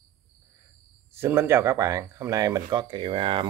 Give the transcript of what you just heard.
Xin mến chào các bạn, hôm nay mình có kiểu.